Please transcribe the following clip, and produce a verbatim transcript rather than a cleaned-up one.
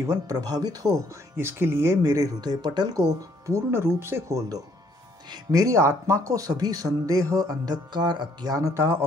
जीवन प्रभावित हो, इसके लिए मेरे हृदय पटल को पूर्ण रूप से खोल दो। मेरी आत्मा को सभी संदेह, अंधकार, अज्ञानता।